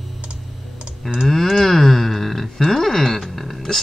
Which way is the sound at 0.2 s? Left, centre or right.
Right.